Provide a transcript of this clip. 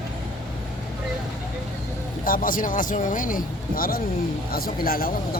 Ang tapa kasi ng aso ngayon eh. Nakaraan, aso kilala ko. Puta.